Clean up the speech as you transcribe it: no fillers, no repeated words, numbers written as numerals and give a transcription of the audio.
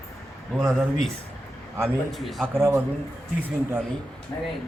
2020 आम्ही 11 वाजून 30 मिनिटांनी. नाही.